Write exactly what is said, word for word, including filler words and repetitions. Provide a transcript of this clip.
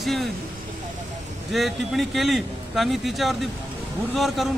अशी जे टिप्पणी केली तर आम्ही तिच्यावरती बुरजोर करून.